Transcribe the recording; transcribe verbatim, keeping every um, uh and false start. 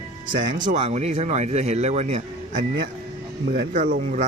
แสงสว่างกว่านี้สักหน่อยจะเห็นเลยว่าเนี่ย อันเนี้ยเหมือนกับลง